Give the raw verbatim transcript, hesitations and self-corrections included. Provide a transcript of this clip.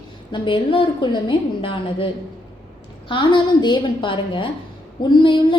நம்ம எல்லாருக்குள்ளுமே உண்டானது. ஆனாலும் தேவன் பாருங்க, உண்மையுள்ள.